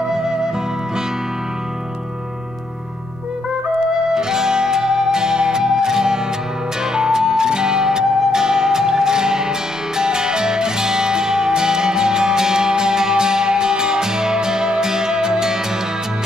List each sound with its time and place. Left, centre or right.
0.1 s music: centre
4.1 s music: centre